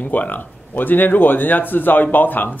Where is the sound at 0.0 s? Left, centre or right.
Left.